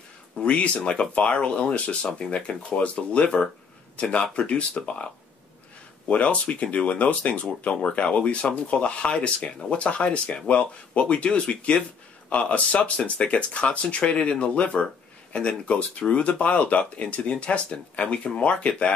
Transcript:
Reason, like a viral illness or something that can cause the liver to not produce the bile. What else we can do when those things don't work out? Well, we have something called a HIDA scan. Now, what's a HIDA scan? Well, what we do is we give a substance that gets concentrated in the liver and then goes through the bile duct into the intestine. And we can market that.